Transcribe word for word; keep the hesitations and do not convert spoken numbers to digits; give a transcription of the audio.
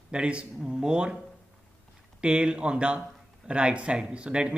That is more tail on the right side. So that means.